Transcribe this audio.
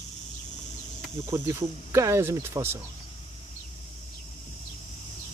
Les codes défauts كاع لازم يتفاصاو.